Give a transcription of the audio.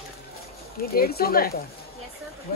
ये 150 का है?